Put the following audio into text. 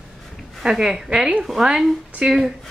Okay, ready? 1, 2,